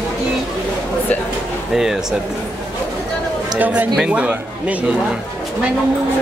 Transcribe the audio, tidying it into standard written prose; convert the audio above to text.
Io, sa dina. Io, me dua. Me dua. Mai nomu